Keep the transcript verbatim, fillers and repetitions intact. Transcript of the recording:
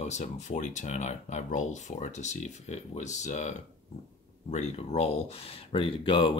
oh seven forty turn, I, I rolled for it to see if it was uh, ready to roll, ready to go.